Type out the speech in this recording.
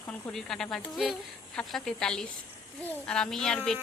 এখন ঘড়ির কাঁটা বাজছে 7:43, আর আমি আর বেটি।